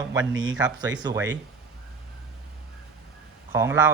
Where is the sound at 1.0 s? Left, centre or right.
Centre.